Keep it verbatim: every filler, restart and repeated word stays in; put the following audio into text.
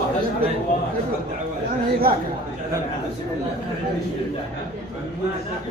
يعني هي فاكهة.